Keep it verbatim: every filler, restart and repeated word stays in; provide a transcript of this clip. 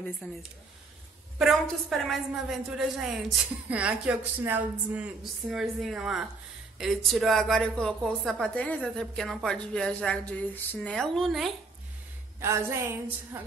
Cabeça mesmo. Prontos para mais uma aventura, gente. Aqui é o chinelo do, do senhorzinho lá. Ele tirou agora e colocou o sapatênis, até porque não pode viajar de chinelo, né? Ó, gente,